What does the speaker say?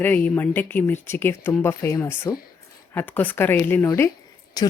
ಈ ಮಂಡಕ್ಕಿ ಮಿರ್ಚಿಗೆ ತುಂಬ ಫೇಮಸ್ಸು. ಅದಕ್ಕೋಸ್ಕರ ಇಲ್ಲಿ ನೋಡಿ.